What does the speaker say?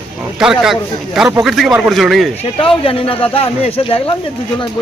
কারো পকেট থেকে বার করেছিল নাকি? সেটাও জানি না দাদা, আমি এসে দেখলাম যে দুজনে।